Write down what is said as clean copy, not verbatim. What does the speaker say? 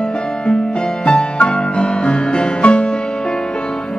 (no speech)